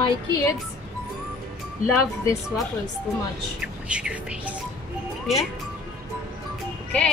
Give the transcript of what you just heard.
My kids love these waffles too much. Your face. Yeah? Okay.